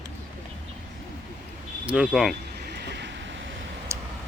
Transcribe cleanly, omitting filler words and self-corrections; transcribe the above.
This one.